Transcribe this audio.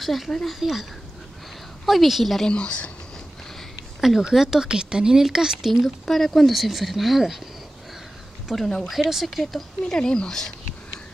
Cosas raras de Ada. Hoy vigilaremos a los gatos que están en el casting para cuando se enferma Ada. Por un agujero secreto miraremos.